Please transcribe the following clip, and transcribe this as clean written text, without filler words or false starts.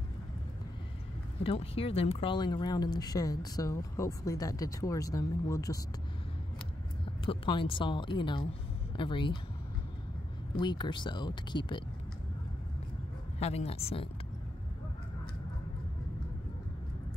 I don't hear them crawling around in the shed, so hopefully that detours them, and we'll just put Pine Sol, you know, every week or so to keep it having that scent.